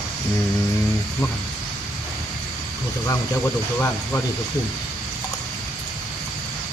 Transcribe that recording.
อืม มาหัน ดงสว่างเจ้าว่าดงสว่างว่าดีสภูมิ